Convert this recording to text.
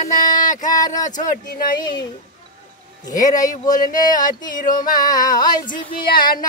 आँखा र छोटी नै धेरै बोल्ने अति रोमा अल्छी बिहान।